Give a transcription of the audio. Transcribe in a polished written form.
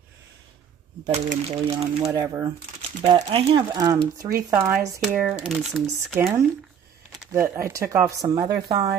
Better than bouillon, whatever. But I have 3 thighs here and some skin that I took off some other thighs.